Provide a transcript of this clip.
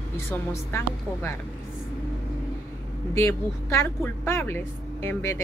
Y somos tan cobardes de buscar culpables en vez de